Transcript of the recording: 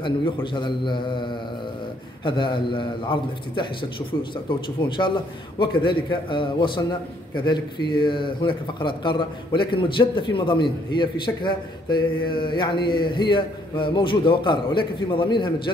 أنه يخرج هذا العرض الافتتاحي ستشوفوه إن شاء الله. وكذلك وصلنا كذلك في هناك فقرات قارة ولكن متجددة في مضامينها، هي في شكلها يعني هي موجودة وقارة ولكن في مضامينها متجددة.